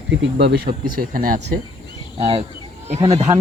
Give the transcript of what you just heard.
প্রাকৃতিকভাবে সব কিছু এখানে আছে। এখানে ধান।